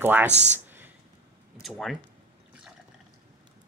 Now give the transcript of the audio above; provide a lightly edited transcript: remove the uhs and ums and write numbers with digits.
Glass into one.